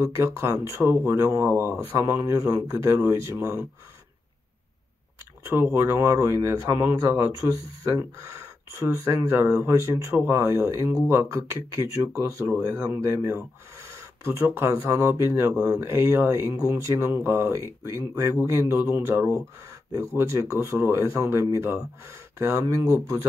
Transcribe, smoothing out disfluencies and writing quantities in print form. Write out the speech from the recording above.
급격한 초고령화와 사망률은 그대로이지만 초고령화로 인해 사망자가 출생자를 훨씬 초과하여 인구가 급격히 줄 것으로 예상되며 부족한 산업인력은 AI 인공지능과 외국인 노동자로 메꿔질 것으로 예상됩니다. 대한민국 부자.